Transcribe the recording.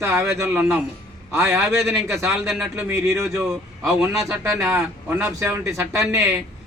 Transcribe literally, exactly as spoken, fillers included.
ఆవేదనలు ఉన్నాము. ఆ ఆవేదన ఇంకా చాలదన్నట్లు మీరు ఈరోజు ఆ ఉన్న చట్టాన్ని, one of seventy చట్టాన్ని.